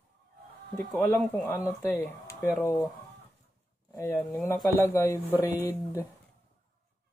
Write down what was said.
Hindi ko alam kung ano to eh. Pero, ayan, yung nakalagay, bread.